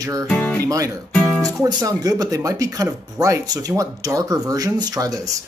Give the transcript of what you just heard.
E minor. These chords sound good, but they might be kind of bright, so if you want darker versions, try this.